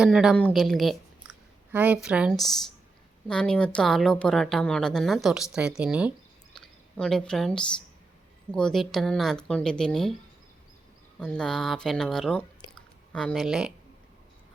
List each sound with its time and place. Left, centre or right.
0.0 s a woman's voice: centre
11.2 s a woman's voice: centre